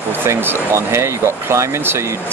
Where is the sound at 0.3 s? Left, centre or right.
Right.